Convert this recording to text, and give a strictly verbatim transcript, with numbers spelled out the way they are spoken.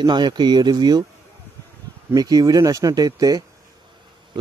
నా యొక్క ఈ రివ్యూ. మీకు ఈ వీడియో నచ్చినట్టయితే.